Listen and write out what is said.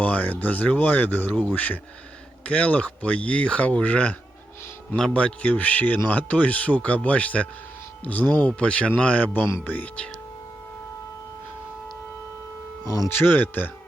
Дозрівають груші. Келох поїхав уже на батьківщину, а той, сука, бачите, знову починає бомбити. Он, чуєте?